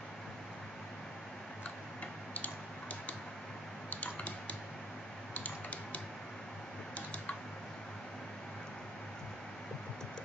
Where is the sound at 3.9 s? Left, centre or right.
Left.